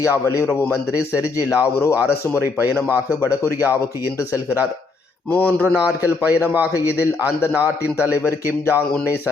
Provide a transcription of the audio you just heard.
வெளியுறவு மந்திரி Sergei Lavrov அரசுமுறை பயணமாக வடகொரியாவுக்கு இன்று செல்கிறார். 3 நாட்கள் பயணமாக இதில் அந்த நாட்டின் தலைவர் கிம் ஜாங் உன்னை